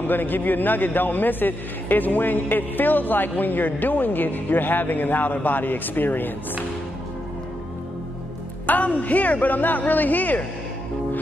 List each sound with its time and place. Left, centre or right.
0.0 s a man's voice: left
8.6 s a man's voice: left